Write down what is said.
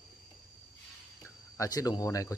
Chiếc đồng hồ này có.